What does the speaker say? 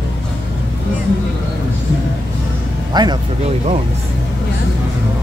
Line up for Billy Bones. Yeah.